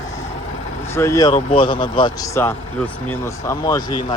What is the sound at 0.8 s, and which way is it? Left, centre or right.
Speech, centre.